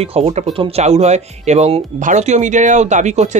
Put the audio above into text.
খবরটা প্রথম চাউর হয় এবং ভারতীয় মিডিয়ারাও দাবি করছে।